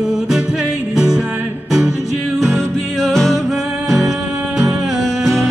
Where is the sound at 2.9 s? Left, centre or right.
Centre.